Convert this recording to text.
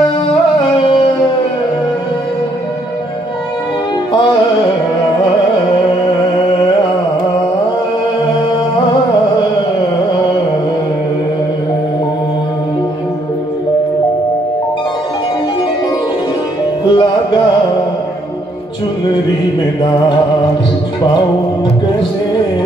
लागा चुनरी में दाग छुपाऊं कैसे।